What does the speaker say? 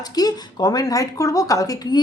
কি comment hide করব, কালকে কি।